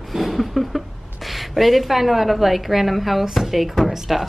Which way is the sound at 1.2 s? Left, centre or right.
Centre.